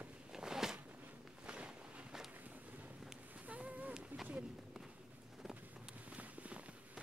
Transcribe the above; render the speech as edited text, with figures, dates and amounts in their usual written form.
Ah, licin.